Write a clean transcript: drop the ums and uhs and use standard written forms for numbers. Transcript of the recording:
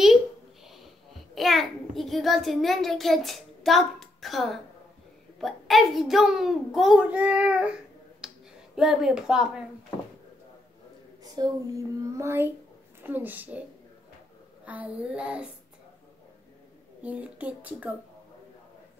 And you can go to ninjakids.com. But if you don't go there, there'll be a problem. So you might finish it unless you get to go.